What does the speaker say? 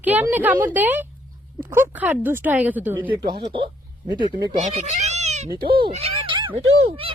কেমনে কামড় দেয়? খুব খাট দুষ্ট হয়ে গেছো তুমি। মিঠু একটু হাসো তো, মিঠু তুমি একটু হাসো, মিঠু মিঠু।